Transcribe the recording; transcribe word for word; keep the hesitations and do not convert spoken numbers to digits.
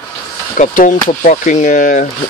Kartonverpakkingen.